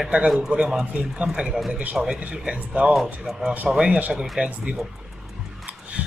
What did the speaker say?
টাকার উপরে monthly income থাকে তাদেরকে সবাইকে আসলে ট্যাক্স দেওয়া উচিত। আমরা সবাই আশা করি ট্যাক্স দিব।